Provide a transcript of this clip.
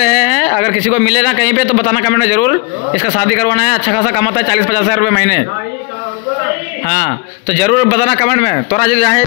रहे हैं। अगर किसी को मिले ना कहीं पे तो बताना कमेंट में जरूर। इसका शादी करवाना है, अच्छा खासा कमाता है 40-50 हजार रुपये महीने। हाँ तो जरूर बताना कमेंट में। तोरा जो।